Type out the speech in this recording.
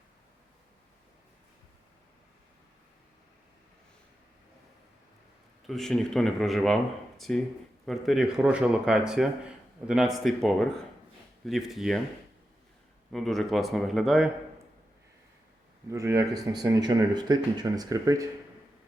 Тут ще ніхто не проживав в цій квартирі. Хороша локація, 11-й поверх, ліфт є. Ну, дуже класно виглядає. Дуже якісно все, нічого не люфтить, нічого не скрипить.